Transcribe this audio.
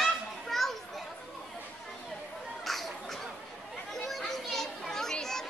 Frozen. You want to say Frozen?